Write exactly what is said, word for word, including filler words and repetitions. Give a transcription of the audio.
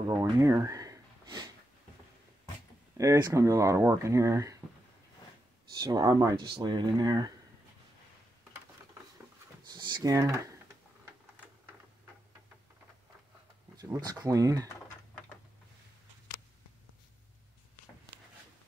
Go in here. It's gonna be a lot of work in here, so I might just lay it in there. It's a scanner, which it looks clean.